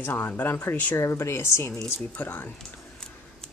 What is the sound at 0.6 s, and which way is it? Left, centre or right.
Speech, left.